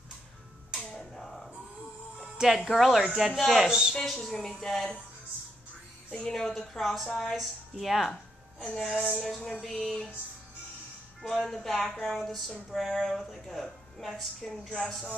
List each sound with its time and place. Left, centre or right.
0.7 s finger snapping: centre
2.1 s music: centre
2.4 s speech: centre
3.6 s speech: centre
4.0 s a woman's voice: centre
6.1 s a woman's voice: centre
11.2 s speech: centre